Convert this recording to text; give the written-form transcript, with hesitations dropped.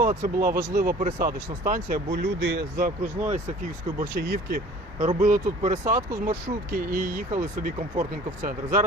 Це була важлива пересадочна станція, бо люди з окружної Софіївської Борщагівки робили тут пересадку з маршрутки і їхали собі комфортненько в центр. Зараз